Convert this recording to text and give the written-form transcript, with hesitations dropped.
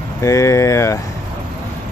É.